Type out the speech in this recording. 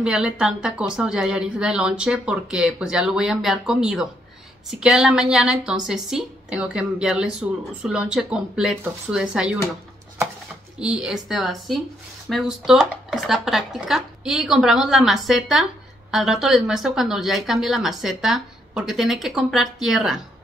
Enviarle tanta cosa a Yari Arif de lonche porque pues ya lo voy a enviar comido. Si queda en la mañana, entonces sí, tengo que enviarle su lonche completo, su desayuno. Y este va así. Me gustó, está práctica. Y compramos la maceta. Al rato les muestro cuando ya cambie la maceta, porque tiene que comprar tierra.